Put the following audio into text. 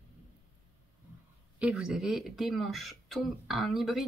Et vous avez des manches un hybride.